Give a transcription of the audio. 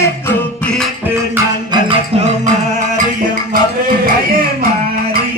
கூப்பிட்டு நாங்கள் மாரியம்மா.